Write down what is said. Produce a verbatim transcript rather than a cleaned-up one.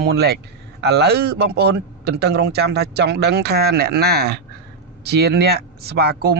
Moon Lake។ ឥឡូវបងប្អូនទន្ទឹងរង់ចាំថាចង់ដឹងថាអ្នកណាជាអ្នកស្វាគមន៍។